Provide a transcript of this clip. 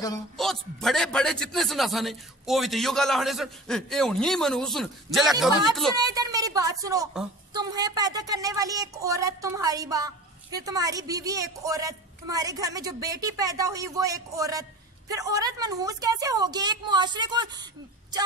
ओ बड़े बड़े जितने सन असां ने, ओ भी ते इयो गल आखने सन, ए होनी ही मनहूस न। जेल्लै घरों निकलो। सुनो इधर, मेरी बात सुनो। हाँ? तुम्हें पैदा करने वाली एक औरत तुम्हारी माँ, फिर तुम्हारी बीवी एक औरत, तुम्हारे घर में जो बेटी पैदा हुई वो एक औरत, फिर औरत मनहूस कैसे होगी? एक मुआशरे को।